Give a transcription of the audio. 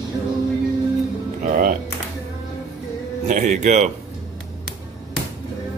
All right. There you go.